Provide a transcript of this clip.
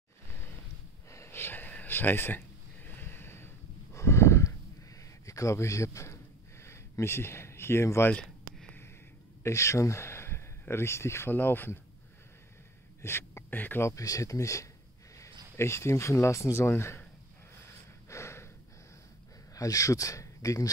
Scheiße. Ich glaube, ich habe mich hier im Wald echt schon richtig verlaufen. Ich glaube, ich hätte mich echt impfen lassen sollen. Als Schutz gegen